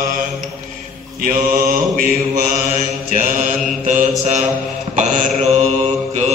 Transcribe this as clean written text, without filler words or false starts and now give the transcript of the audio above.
โย วิวัชชันตุ สัพพะโรโค